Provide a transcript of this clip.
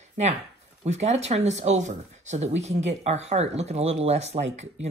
Now, we've got to turn this over so that we can get our heart looking a little less like,